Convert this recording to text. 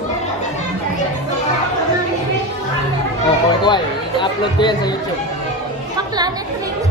Oh, kaway kaway. I-upload ko yan sa YouTube. Pa-Planet Ring.